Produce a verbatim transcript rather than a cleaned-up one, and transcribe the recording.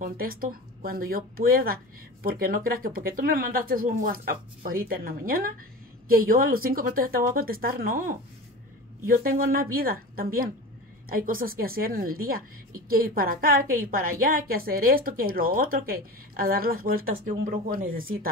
Contesto cuando yo pueda, porque no creas que porque tú me mandaste un WhatsApp ahorita en la mañana, que yo a los cinco minutos ya te voy a contestar. No, yo tengo una vida también. Hay cosas que hacer en el día, y que ir para acá, que ir para allá, que hacer esto, que lo otro, que a dar las vueltas que un brujo necesita.